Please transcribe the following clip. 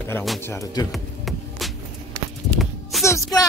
That I want y'all to do. Subscribe!